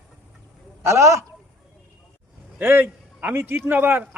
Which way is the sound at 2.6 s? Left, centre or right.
Right.